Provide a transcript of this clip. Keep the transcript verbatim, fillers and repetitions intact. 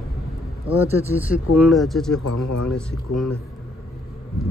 哦，这只是公的，这只黄黄的是公的。